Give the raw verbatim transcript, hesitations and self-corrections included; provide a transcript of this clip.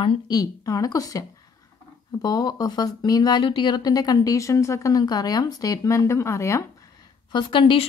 One E ആണ് question. അപ്പോൾ first mean value തിയറത്തിന്റെ conditions ഒക്കെ നിങ്ങൾക്ക് അറിയാം, സ്റ്റേറ്റ്മെൻറ്റും അറിയാം. First condition.